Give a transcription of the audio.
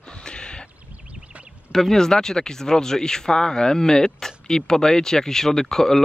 Pewnie znacie taki zwrot, że ich fahre mit i podajecie jakiś środek